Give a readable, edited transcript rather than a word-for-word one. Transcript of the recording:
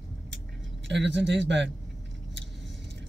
It doesn't taste bad.